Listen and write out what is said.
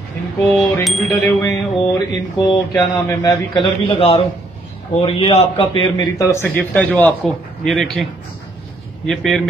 इनको रिंग भी डले हुए हैं और इनको क्या नाम है, मैं भी कलर भी लगा रहा हूँ। और ये आपका पेड़ मेरी तरफ से गिफ्ट है जो आपको, ये देखें ये पेड़।